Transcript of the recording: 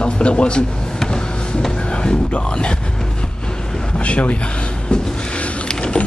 But it wasn't. Hold on. I'll show you.